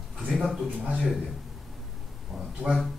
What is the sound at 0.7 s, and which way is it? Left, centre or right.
Speech, centre.